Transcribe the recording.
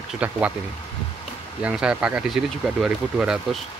Sudah kuat ini. Yang saya pakai di sini juga 2200.